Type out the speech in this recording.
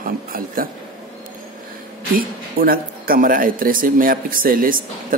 Alta y una cámara de 13 megapíxeles.